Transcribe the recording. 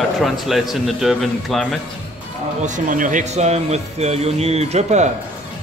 Translates in the Durban climate. Awesome on your Hexohm with your new dripper.